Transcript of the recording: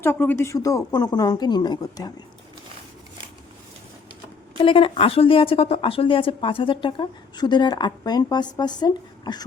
চক্রবৃদ্ধি সুদও কোনো কোনো অঙ্কে নির্ণয় করতে হবে। তাহলে এখানে আসল দেওয়া আছে কত? আসল দেওয়া আছে 5,000 টাকা, সুদের হার 8.5% আর।